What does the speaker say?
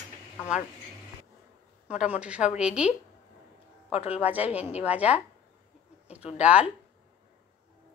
আমার মোটামুটি সব রেডি। পটল ভাজা, ভেন্ডি ভাজা, একটু ডাল।